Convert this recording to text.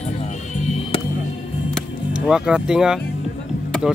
Wak ratenga.